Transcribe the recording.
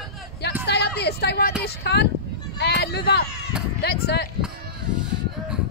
Yep, stay up there. Stay right there, Shakan. And move up. That's it.